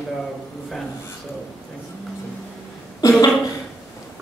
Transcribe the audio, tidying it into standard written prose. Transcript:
Your family. So thanks.